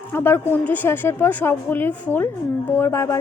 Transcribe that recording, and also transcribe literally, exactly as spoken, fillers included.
আবার কুঞ্জ শেষের পর সবগুলি ফুল বউয়ের বাবার।